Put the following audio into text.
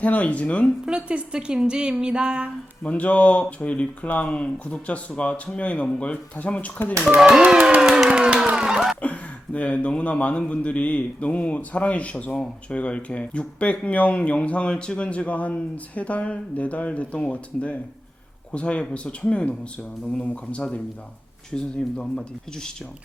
테너 이진훈, 플루티스트 김주희입니다. 먼저 저희 리클랑 구독자 수가 1000명이 넘은 걸 다시 한번 축하드립니다. 네, 너무나 많은 분들이 너무 사랑해주셔서 저희가 이렇게 600명 영상을 찍은 지가 한 3달, 4달 됐던 것 같은데 그 사이에 벌써 1000명이 넘었어요. 너무너무 감사드립니다. 주희 선생님도 한마디 해주시죠.